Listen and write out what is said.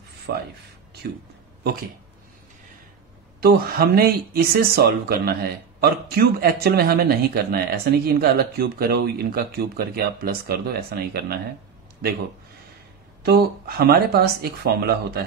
5 cube. Okay, तो हमने इसे सॉल्व करना है और क्यूब एक्चुअल में हमें नहीं करना है। ऐसा नहीं कि इनका अलग क्यूब करो, इनका क्यूब करके आप प्लस कर दो, ऐसा नहीं करना है। देखो, तो हमारे पास एक फॉर्मूला होता है।